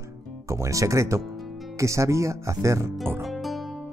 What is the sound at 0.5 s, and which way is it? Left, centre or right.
Speech, right.